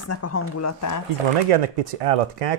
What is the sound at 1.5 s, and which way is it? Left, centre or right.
Speech, right.